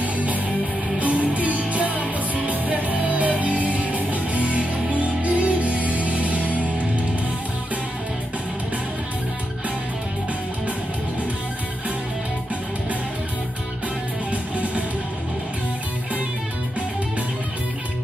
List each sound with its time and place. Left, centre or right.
0.0 s music: right